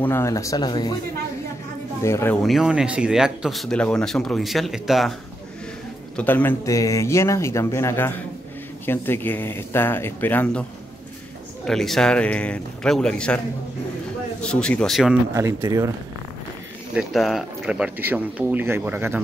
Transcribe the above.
Una de las salas de reuniones y de actos de la Gobernación Provincial está totalmente llena y también acá gente que está esperando regularizar su situación al interior de esta repartición pública. Y por acá también.